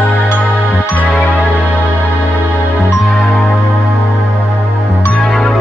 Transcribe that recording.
(no speech)